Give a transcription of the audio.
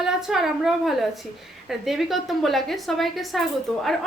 ভালো আছো আর আমরাও ভালো আছি। আর দেবিকা উত্তম ব্লগে সবাইকে স্বাগত। আর।